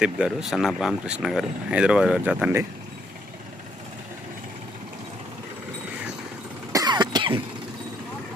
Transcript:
గారు, సన్నాపు రామకృష్ణ గారు, హైదరాబాద్ వారి జత అండి.